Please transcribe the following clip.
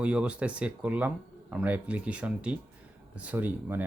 ওই অবস্থায় চেক করলাম আমরা অ্যাপ্লিকেশনটি, সরি মানে।